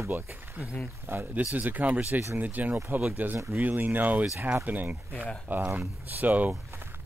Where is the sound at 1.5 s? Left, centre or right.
Right.